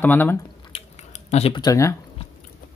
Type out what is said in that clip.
Teman-teman, nasi pecelnya.